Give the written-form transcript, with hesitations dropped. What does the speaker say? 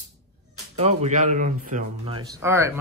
Oh, we got it on film. Nice. All right.